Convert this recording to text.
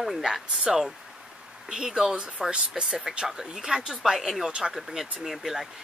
That. So he goes for specific chocolate. You can't just buy any old chocolate, bring it to me and be like,